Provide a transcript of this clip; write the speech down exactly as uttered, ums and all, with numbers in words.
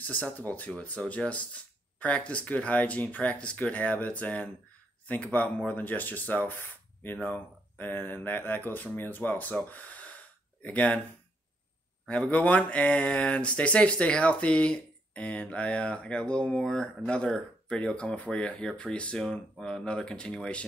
Susceptible to it. So just practice good hygiene, practice good habits, and think about more than just yourself, you know, and, and that, that goes for me as well. So again, have a good one and stay safe, stay healthy. And I, uh, I got a little more, another video coming for you here pretty soon, uh, another continuation.